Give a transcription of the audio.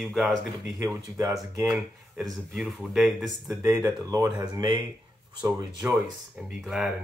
You guys, good to be here with you guys again. It is a beautiful day. This is the day that the Lord has made. So rejoice and be glad in